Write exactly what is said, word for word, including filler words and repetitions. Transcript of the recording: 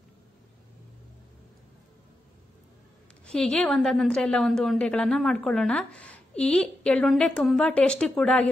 ಹೀಗೆ ಒಂದಾದ ನಂತರ ಎಲ್ಲ ಒಂದು ಉಂಡೆಗಳನ್ನು ಮಾಡ್ಕೊಳ್ಳೋಣ. ಈ ಎಳ್ಳುಂಡೆ ತುಂಬ ಟೇಸ್ಟಿ ಕೂಡ.